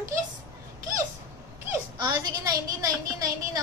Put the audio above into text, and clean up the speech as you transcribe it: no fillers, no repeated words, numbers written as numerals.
Kiss! Kiss! Kiss! Ah, sige na, hindi na, hindi na, hindi na.